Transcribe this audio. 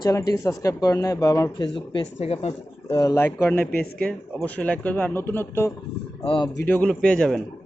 চ্যানেলটিকে সাবস্ক্রাইব করেন নাই বা আমার ফেসবুক পেজ থেকে আপনার লাইক করেন নাই পেজকে, অবশ্যই লাইক করবেন আর নতুনত্ব ভিডিওগুলো পেয়ে যাবেন।